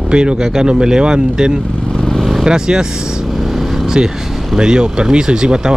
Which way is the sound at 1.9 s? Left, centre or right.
Centre.